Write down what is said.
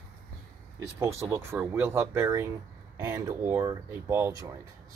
You're supposed to look for a wheel hub bearing and or a ball joint.